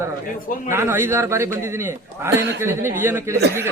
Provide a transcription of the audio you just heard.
ನಾನು ಐದಾರು ಬಾರಿ ಬಂದಿದ್ದೀನಿ, ಆರ್ ಏನೋ ಕೇಳಿದ್ದೀನಿ, ವಿ ಏನೋ ಕೇಳಿದ್ದೀನಿ. ಈಗ.